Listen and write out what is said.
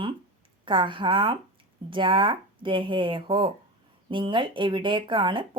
കഹാം ജാ രഹേ ഹോ? നിങ്ങൾ എവിടേക്കാണ്?